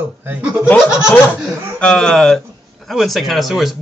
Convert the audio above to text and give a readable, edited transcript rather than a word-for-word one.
Oh, hey. Both I wouldn't say connoisseurs.